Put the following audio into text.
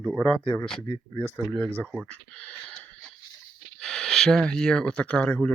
Орати, я вже собі виставлю, як захочу. Ще є отака регулювання.